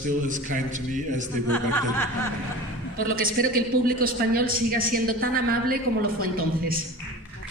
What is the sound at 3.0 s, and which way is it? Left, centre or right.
A woman's voice, right.